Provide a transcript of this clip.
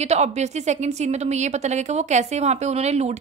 तो obviously second scene में तुम्हें ये पता लगेगा वो कैसे वहाँ पे उन्होंने लूट।